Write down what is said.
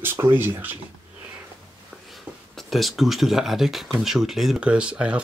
It's crazy actually. This goes to the attic. I'm gonna show it later because I have